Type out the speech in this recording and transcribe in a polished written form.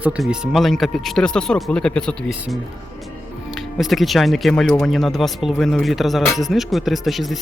508. Маленька 440, велика 508. Ось такі чайники мальовані на 2,5 літра зараз зі знижкою.